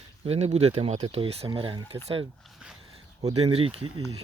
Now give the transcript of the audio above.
Ви не будете мати тої семеренки. Це один рік і.